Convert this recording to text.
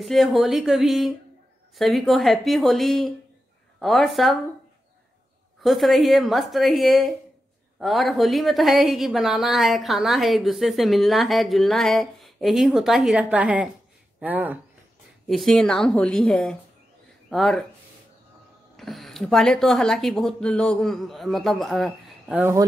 इसलिए होली को भी सभी को हैप्पी होली, और सब खुश रहिए, मस्त रहिए। और होली में तो है ही कि बनाना है, खाना है, एक दूसरे से मिलना है, जुलना है, यही होता ही रहता है। हाँ, इसी नाम होली है। और पहले तो हालांकि बहुत लोग मतलब होली।